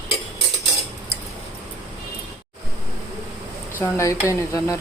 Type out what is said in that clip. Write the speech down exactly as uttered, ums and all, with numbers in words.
చూడండి, అయిపోయినాయి జొన్న.